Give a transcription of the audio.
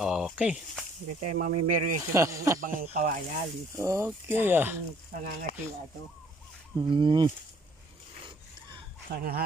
Okay. Hindi tayo mamimerwisyo ng ibang kawayan. Okay ah. Ang pangangasiwa ito. Para.